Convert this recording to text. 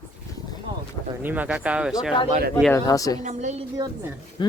હવે નીમા કાકા આવે, શેડા મારે તૈયાર થશે. લઈ લીધી હોત ને.